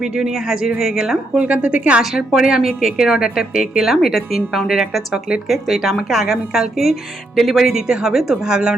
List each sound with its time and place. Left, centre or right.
0.0 s a woman's voice: centre
1.4 s a woman's voice: right
2.0 s a woman's voice: centre
8.4 s a woman's voice: centre